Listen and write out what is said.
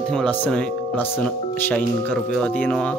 එහෙම ලස්සන ලස්සන ෂයින් කරපු ඒවා තියෙනවා.